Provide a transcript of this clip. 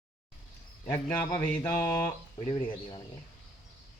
యజ్ఞోపవీతం విడివిడిగా తీయాలి.